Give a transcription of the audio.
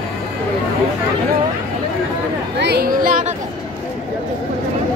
ಇಲ್ಲ.